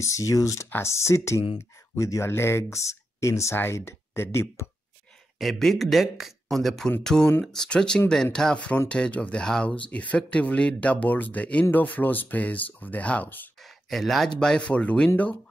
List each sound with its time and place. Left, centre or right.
0.0 s speech: left
5.4 s speech: centre; by 13.5 s left
13.6 s speech: centre